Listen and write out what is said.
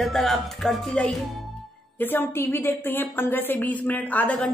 तक आप करती जाइए। जैसे हम टीवी देखते हैं 15 से 20 मिनट, आधा घंटा।